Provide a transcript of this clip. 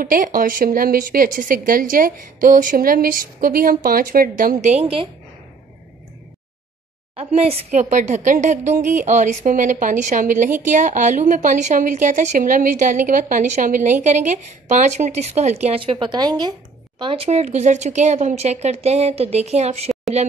और शिमला मिर्च भी अच्छे से गल जाए। तो शिमला मिर्च को भी हम 5 मिनट दम देंगे। अब मैं इसके ऊपर ढक्कन ढक दूंगी और इसमें मैंने पानी शामिल नहीं किया। आलू में पानी शामिल किया था, शिमला मिर्च डालने के बाद पानी शामिल नहीं करेंगे। 5 मिनट इसको हल्की आंच पे पकाएंगे। 5 मिनट गुजर चुके हैं। अब हम चेक करते हैं तो देखें आप, शिमला